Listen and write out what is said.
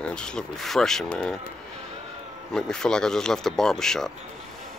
Man, just look refreshing, man. Make me feel like I just left the barbershop.